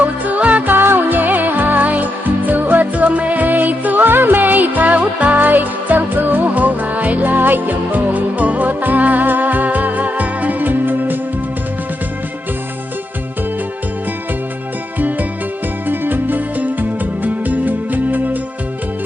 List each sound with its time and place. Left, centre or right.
0.0 s music: right
14.9 s music: right